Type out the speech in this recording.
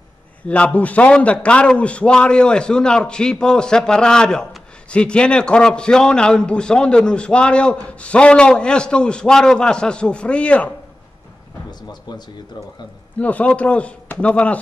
La buzón de cada usuario es un archivo separado. Si tiene corrupción a un buzón de un usuario, solo este usuario va a sufrir. Los demás pueden seguir trabajando. Los otros no van a.